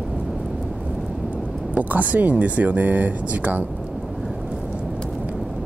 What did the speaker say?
おかしいんですよね、時間。